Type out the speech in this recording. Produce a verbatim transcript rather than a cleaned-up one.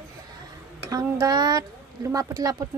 Hanggat lumapot-lapot.